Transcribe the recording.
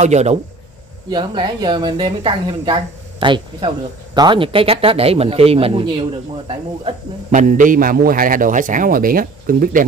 Giờ đủ. Giờ không lẽ giờ mình đem cái cân thì mình cân. Đây. Sao được? Có những cái cách đó để mình khi mình mua nhiều được, mua tại mua ít nữa. Mình đi mà mua đồ hải sản ở ngoài biển á, cưng biết đem.